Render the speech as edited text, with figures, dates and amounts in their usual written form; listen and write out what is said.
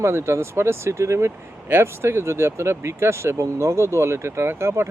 মানি ট্রান্সফারের city remit apps থেকে যদি আপনারা বিকাশ এবং নগদ ওয়ালেটে টাকা পাঠান।